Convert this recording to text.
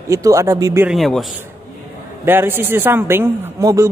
Itu ada bibirnya, bos. Dari sisi samping, mobil.